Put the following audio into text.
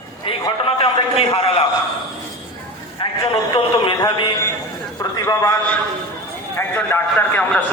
এই ঘটনাতে আমরা কি হারালাম? একজন অত্যন্ত মেধাবী, প্রতিভাবান একজন ডাক্তারকে আমরা।